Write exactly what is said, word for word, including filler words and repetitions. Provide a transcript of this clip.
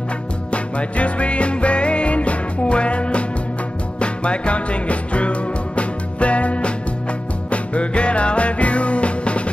My tears be in vain when my counting is through. Then again I'll have you.